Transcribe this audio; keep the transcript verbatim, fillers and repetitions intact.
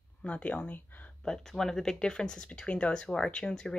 not the only, but one of the big differences between those who are attuned to